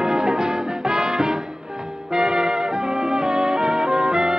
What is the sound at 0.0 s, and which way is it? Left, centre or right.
Music, centre.